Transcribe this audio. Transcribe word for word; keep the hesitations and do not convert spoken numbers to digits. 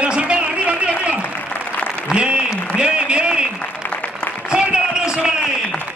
La sacó arriba, arriba, arriba. Bien, bien, bien. Fuerte el aplauso para él.